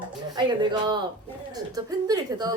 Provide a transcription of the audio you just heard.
아니, 그러니까 내가 진짜 팬들이 대단.